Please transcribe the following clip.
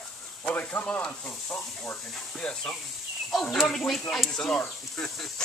Well, they come on, so something's working. Yeah, something. Oh, you want me to make iced tea?